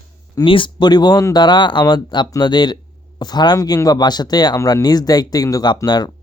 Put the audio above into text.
নিজ পরিবহন দ্বারা আপনাদের ফার্ম কিংবা বাসাতে আমরা নিজ দায়িত্বে কিন্তু আপনার।